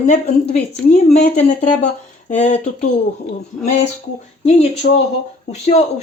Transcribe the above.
Не, дивіться, ні мити не треба ту миску, ні нічого. Все.